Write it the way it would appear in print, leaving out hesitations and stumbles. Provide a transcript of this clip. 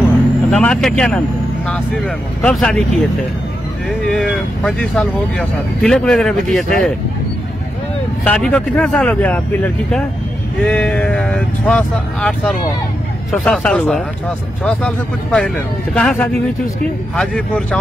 दामाद का क्या नाम था? नासिर अहमद। कब शादी किए थे? ये 25 साल हो गया शादी। तिलक वगैरह भी दिए थे? शादी का कितना साल हो गया आपकी लड़की का? ये 6-8 साल हुआ। 6-7 साल हुआ। 6 साल से कुछ पहले। तो कहाँ शादी हुई थी उसकी? हाजीपुर।